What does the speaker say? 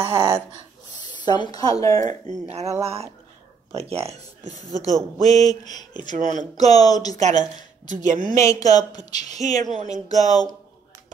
I have some color, not a lot, but yes, this is a good wig. If you're on a go, just gotta do your makeup, put your hair on and go.